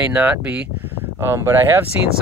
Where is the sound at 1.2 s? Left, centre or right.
Right.